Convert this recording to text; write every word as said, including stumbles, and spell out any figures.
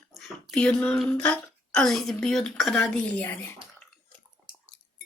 Bir yudumdan az içtim. Bir yudum kadar değil yani.